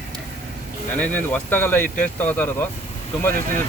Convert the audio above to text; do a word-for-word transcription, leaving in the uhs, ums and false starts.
ನೆನ್ನೆಯಿಂದ ಹೊಸ್ದಾಗಲ್ಲ ಈ ಟೇಸ್ಟ್ ತಗೋತಾ ಇರೋದು. ತುಂಬ ದಿವಸದಿಂದ.